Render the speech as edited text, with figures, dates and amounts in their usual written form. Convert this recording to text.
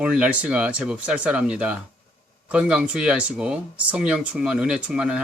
오늘 날씨가 제법 쌀쌀합니다. 건강 주의하시고 성령 충만, 은혜 충만한.